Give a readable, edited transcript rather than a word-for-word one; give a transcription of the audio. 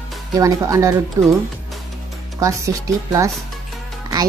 यो भनेको under root 2 cos 60 plus I।